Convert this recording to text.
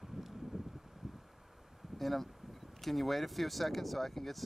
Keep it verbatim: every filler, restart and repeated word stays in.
In a, can you wait a few seconds so I can get